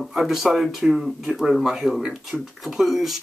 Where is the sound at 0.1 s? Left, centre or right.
Centre.